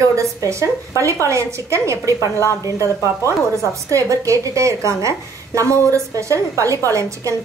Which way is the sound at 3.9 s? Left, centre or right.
Right.